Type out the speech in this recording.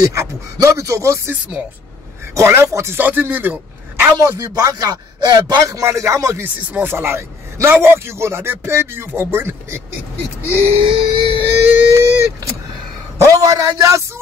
Happen. No be to go 6 months, collect 40 something million. How much be banker, bank manager? How much be 6 months salary? Now work you go now, they paid you for going. Over Naija.